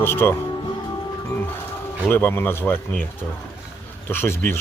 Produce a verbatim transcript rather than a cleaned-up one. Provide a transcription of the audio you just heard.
Просто м, левами назвати ні, то, то щось більше.